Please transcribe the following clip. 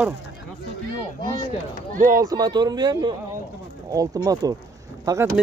Ruxsati yo'q, minish kerak. Bu 6 motormi bu ham? 6 motor. Faqat.